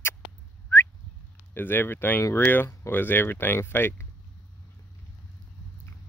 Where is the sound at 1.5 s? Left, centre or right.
Left.